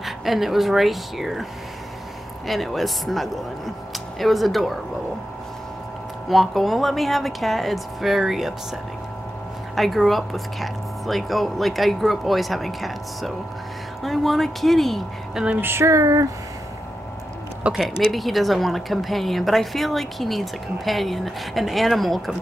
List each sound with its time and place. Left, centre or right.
0.0 s a woman's voice: centre
2.4 s a woman's voice: centre
6.2 s a woman's voice: centre
9.8 s a woman's voice: centre
15.6 s a sound: right
17.6 s speech: right
18.1 s a woman's voice: centre